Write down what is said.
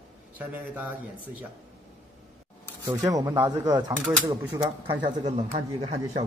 下面给大家演示一下。首先，我们拿这个常规这个不锈钢，看一下这个冷焊机一个焊接效果。